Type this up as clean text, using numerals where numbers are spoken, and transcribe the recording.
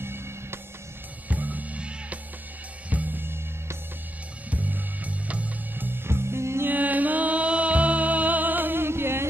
Nie mam.